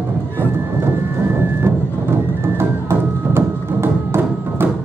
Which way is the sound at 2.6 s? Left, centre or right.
Right.